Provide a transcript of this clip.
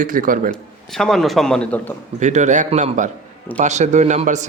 বিক্রি করবেন? সামান্য সম্মানিত দরদাম। ভিডিওর 1 নাম্বার, পাশে 2 নাম্বার।